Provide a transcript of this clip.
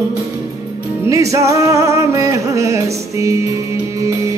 निज़ाम हस्ती।